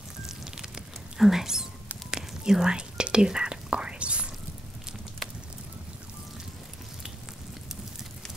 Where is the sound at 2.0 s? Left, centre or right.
Centre.